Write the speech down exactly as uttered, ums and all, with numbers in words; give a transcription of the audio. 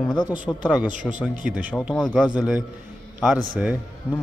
Moment dat o să o tragă și o să închidă și automat gazele arse nu.